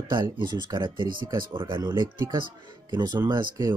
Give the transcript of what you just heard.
Tal en sus características organolépticas, que no son más que